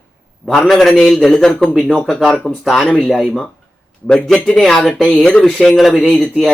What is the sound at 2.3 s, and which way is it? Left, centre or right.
Speech, left.